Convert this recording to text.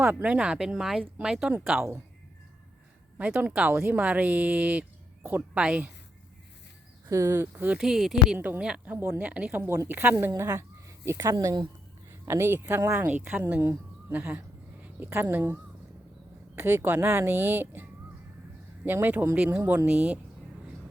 ว่าน้อยหนาเป็นไม้ต้นเก่า ไม้ต้นเก่าที่มารีขุดไป คือที่ดินตรงเนี้ยข้างบนเนี้ยอันนี้ข้างบนอีกขั้นหนึ่งนะคะ อีกขั้นหนึ่ง อันนี้อีกข้างล่างอีกขั้นหนึ่งนะคะ อีกขั้นหนึ่ง คือก่อนหน้านี้ ยังไม่ถมดินข้างบนนี้